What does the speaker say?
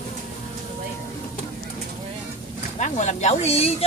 Bác ngồi làm dấu đi chứ.